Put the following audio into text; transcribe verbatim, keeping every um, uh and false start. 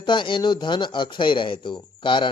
છતાં એનું ધન અક્ષય રહેતું, કારણ.